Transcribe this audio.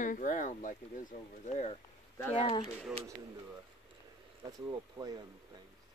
The ground like it is over there. That actually goes into a, that's a little play on things.